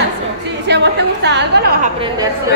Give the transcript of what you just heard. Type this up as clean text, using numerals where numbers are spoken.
Sí, si a vos te gusta algo, lo vas a aprender.